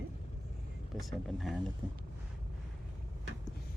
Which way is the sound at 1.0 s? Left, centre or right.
Centre.